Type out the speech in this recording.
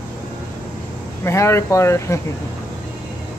May Harry Potter.